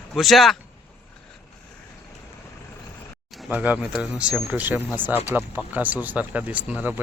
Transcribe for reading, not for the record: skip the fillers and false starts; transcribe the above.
भुषा. बघा मित्रांनो, same to same असा आपला बकासूर सारखा दिसणारा.